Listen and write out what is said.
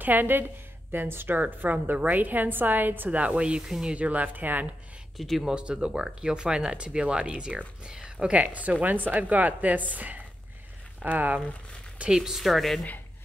Left-handed, then start from the right-hand side, so that way you can use your left hand to do most of the work. You'll find that to be a lot easier. Okay, so once I've got this tape started,